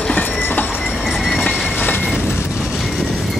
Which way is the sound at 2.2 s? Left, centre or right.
Left.